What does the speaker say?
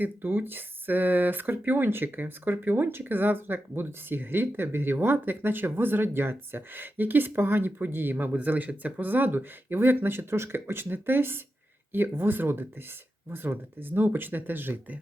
Ідуть скорпіончики. Скорпіончики завтра будуть всі гріти, обігрівати, як наче возродяться. Якісь погані події, мабуть, залишаться позаду, і ви як наче трошки очнетесь і возродитесь, знову почнете жити.